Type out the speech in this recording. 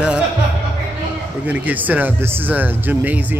We're gonna get set up. This is a gymnasium.